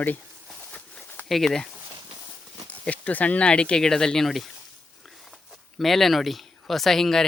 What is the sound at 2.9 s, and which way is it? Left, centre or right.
Speech, centre.